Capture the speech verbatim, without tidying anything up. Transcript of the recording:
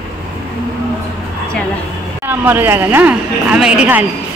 ଚାଲ, ଆମର ଜାଗା ନା, ଆମେ ଏଇଠି ଖାଆନ୍ତି।